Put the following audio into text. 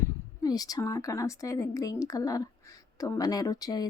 ಎಷ್ಟು ಚೆನ್ನಾಗಿ ಕಾಣಿಸ್ತಾ ಇದೆ ಗ್ರೀನ್ ಕಲರ್, ತುಂಬಾ ರುಚಿಯಾಗಿ.